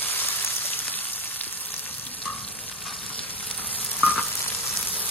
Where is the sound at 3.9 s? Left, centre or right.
Centre.